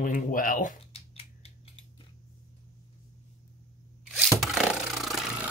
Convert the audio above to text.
Well.